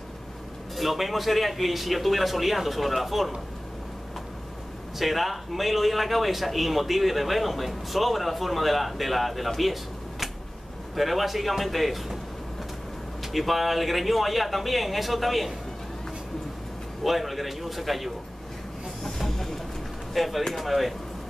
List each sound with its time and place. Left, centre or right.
0.7 s a man's voice: centre
4.9 s a man's voice: centre
11.0 s a man's voice: centre
13.2 s a man's voice: centre
17.0 s a man's voice: centre
19.0 s music: centre
20.2 s a man's voice: centre